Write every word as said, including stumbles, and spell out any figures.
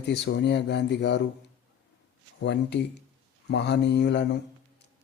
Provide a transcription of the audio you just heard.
సోనియా గాంధీ గారు వంటి మహనీయులను.